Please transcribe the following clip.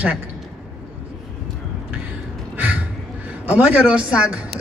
A Magyarország